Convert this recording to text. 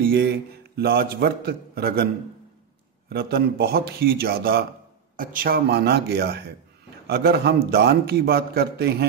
लिए लाजवर्त रतन बहुत ही ज़्यादा अच्छा माना गया है। अगर हम दान की बात करते हैं।